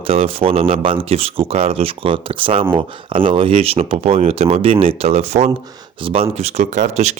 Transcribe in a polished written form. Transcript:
Телефона на банківську карточку, так само аналогічно поповнювати мобільний телефон з банківської карточки.